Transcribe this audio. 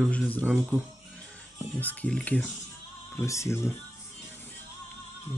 Вже зранку, оскільки просіли.